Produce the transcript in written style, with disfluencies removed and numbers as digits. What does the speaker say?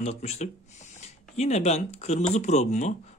Anlatmıştık. Yine ben kırmızı probumu